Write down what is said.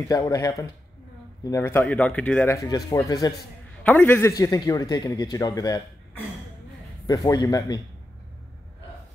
That would have happened? No. You never thought your dog could do that after just 4 visits? How many visits do you think you would have taken to get your dog to that before you met me?